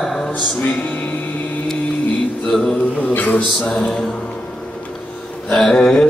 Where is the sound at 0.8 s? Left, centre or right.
Left.